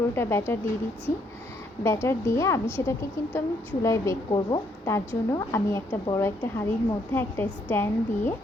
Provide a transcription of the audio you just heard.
পুরোটা ব্যাটার দিয়ে দিচ্ছি। ব্যাটার দিয়ে আমি সেটাকে কিন্তু আমি চুলায় বেক করব। তার জন্য আমি একটা বড় একটা হাঁড়ির মধ্যে একটা স্ট্যান্ড দিয়ে।